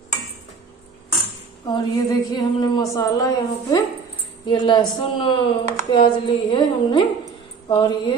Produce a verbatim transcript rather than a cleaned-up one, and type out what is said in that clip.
और ये देखिए हमने मसाला यहाँ पे ये लहसुन प्याज ली है हमने, और ये।